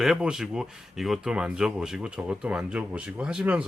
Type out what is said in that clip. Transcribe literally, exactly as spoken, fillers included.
해보시고 이것도 만져보시고 저것도 만져보시고 하시면서.